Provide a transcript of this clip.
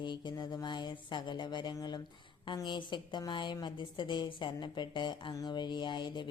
ആഗ്രഹിക്കുന്നതുമായ സകല വരങ്ങളും അങ്ങേ ശക്തമായ മധ്യസ്ഥതയിൽ ശരണപ്പെട്ട് അങ്ങ് വഴിയായി.